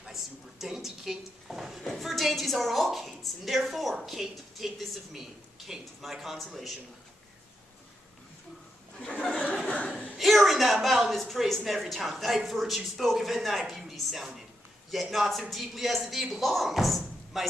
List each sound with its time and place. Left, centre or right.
0.0 s a sound: centre
1.9 s a woman's voice: centre
9.3 s speech: left
10.1 s a woman's voice: centre